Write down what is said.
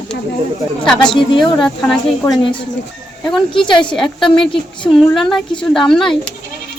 টাকা দিয়ে দিয়ে ওরা থানাকেই করে নিয়েছিল। এখন কি চাইছে? একটা মেয়ের কি কিছু মূল্য নাই, কিছু দাম নাই?